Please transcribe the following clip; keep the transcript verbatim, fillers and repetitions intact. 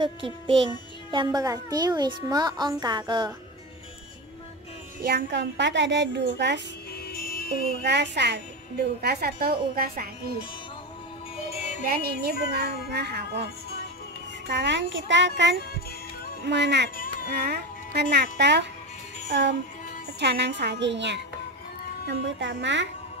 Kiping yang berarti Wisma Ongkara. Yang keempat ada Duras Urasari, Duras atau Urasari. Dan ini bunga-bunga harum. Sekarang kita akan menata, menata um, canang sarinya. Yang pertama.